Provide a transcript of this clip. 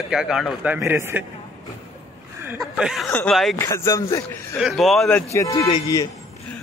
क्या कांड होता है मेरे से। भाई कसम से बहुत अच्छी अच्छी देखी है।